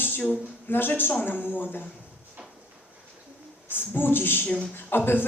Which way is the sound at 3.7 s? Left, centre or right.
Left.